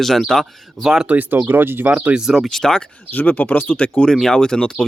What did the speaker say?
Zwierzęta. Warto jest to ogrodzić, warto jest zrobić tak, żeby po prostu te kury miały ten odpowiedni